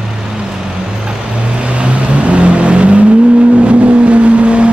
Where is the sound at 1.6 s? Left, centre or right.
Right.